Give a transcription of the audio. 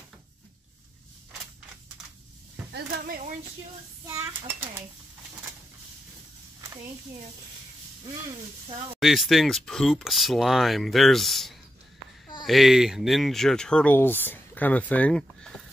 Is that my orange juice? Yeah. Okay. Thank you. So these things poop slime. There's a Ninja Turtles kind of thing.